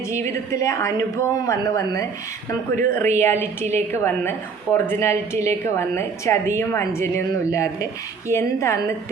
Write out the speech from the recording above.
ജീവിതത്തിലെ അനുഭവം വന്ന് വന്ന് നമുക്കൊരു റിയാലിറ്റിയിലേക്ക് വന്ന് ഒറിജിനാലിറ്റിയിലേക്ക് വന്ന് ചതിയും വഞ്ചനയൊന്നുമില്ലാതെ എന്താണെന്ന്.